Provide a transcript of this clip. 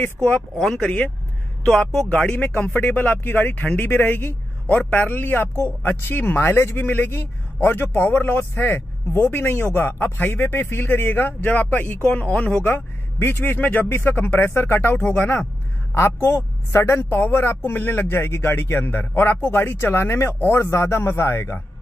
इसको आप ऑन करिए तो आपको गाड़ी में कंफर्टेबल, आपकी गाड़ी ठंडी भी रहेगी और पैरेलली आपको अच्छी माइलेज भी मिलेगी और जो पावर लॉस है वो भी नहीं होगा। आप हाईवे पे फील करिएगा, जब आपका इकॉन ऑन होगा, बीच बीच में जब भी इसका compressor cut out होगा ना, आपको सडन पावर आपको मिलने लग जाएगी गाड़ी के अंदर और आपको गाड़ी चलाने में और ज्यादा मजा आएगा।